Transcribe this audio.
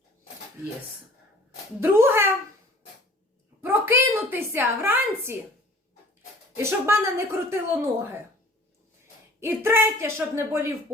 Yes. Друге, прокинутися вранці і щоб в мене не крутило ноги. І третє, щоб не болів.